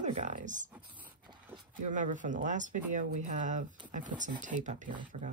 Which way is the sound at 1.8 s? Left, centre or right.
Right.